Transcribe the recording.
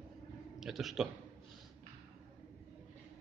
Это что?